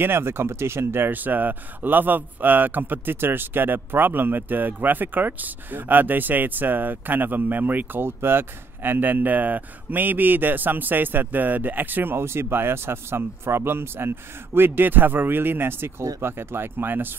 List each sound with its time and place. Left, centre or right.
0.0 s speech: right